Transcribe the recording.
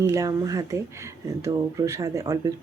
নিলাম হাতে। তো প্রসাদ অল্প।